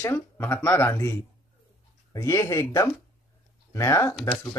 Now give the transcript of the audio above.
महात्मा गांधी। ये है एकदम नया 10 रुपए।